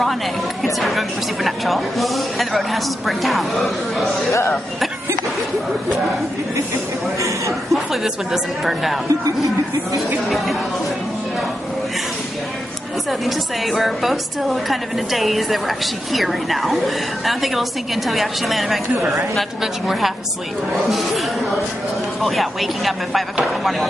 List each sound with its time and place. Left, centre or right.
0.7 s a woman's voice: centre
4.3 s speech: left
7.2 s speech: right
7.7 s a woman's voice: centre
13.2 s a woman's voice: centre